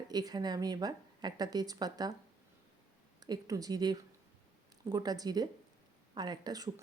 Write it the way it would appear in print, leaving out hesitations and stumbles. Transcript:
এখানে আমি এবার একটা তেজপাতা, একটু জিরে, গোটা জিরে আর একটা শুকনো।